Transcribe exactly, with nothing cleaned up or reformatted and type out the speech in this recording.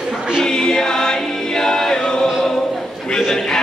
E I E I O. With an